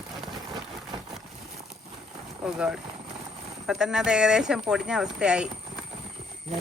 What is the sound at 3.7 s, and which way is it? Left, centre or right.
Speech, centre.